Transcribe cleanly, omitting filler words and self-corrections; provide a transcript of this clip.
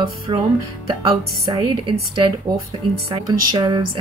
from the outside instead of the inside. Open shelves.